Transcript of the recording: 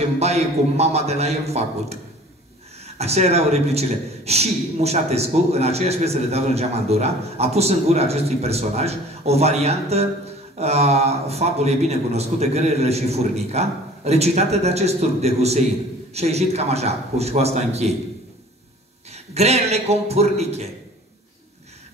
În baie cu mama de la el facut. Așa erau replicile. Și Mușatescu, în aceeași piesă de teatru în Geamandura, a pus în gura acestui personaj o variantă a fabulei bine cunoscute, Greierele și Furnica, recitată de acest turc, de Hussein. Și a ieșit cam așa, cu asta închei. Greierele con furniche.